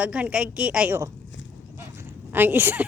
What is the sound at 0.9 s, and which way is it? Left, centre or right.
Speech, right.